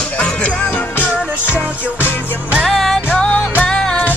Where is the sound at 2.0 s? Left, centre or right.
Left.